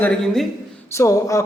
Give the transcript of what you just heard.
జరిగింది. సో ఆ